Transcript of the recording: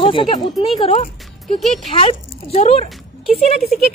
हो सके उतनी ही करो, क्योंकि एक हेल्प जरूर किसी ना किसी के।